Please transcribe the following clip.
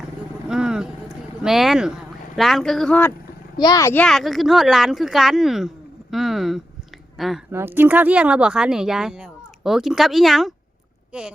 แม่น หลานก็คือฮอดย่า ย่าก็คือฮอดหลานคือกัน อ่ะเนาะ กินข้าวเที่ยงแล้วบ่คะเนี่ยยาย กินแล้ว โอ้ กินกับอีหยัง แกง